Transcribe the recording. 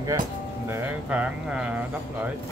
Ok, để khoảng đắp lại.